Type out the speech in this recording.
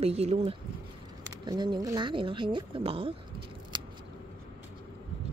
Bị gì luôn nè. Nên những cái lá này nó hay ngắt nó bỏ.